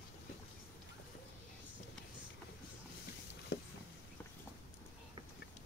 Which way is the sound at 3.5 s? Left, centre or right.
Left.